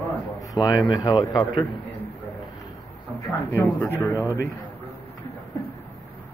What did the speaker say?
Flying the helicopter in virtual reality.